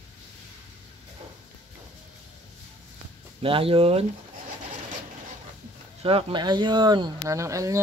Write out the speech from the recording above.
May ayon. Sok, may ayon. Nanang L niya.